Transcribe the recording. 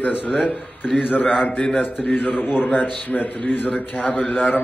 Sizlar televizor antennasi, televizorni o'rnatishmi, televizor kabellari.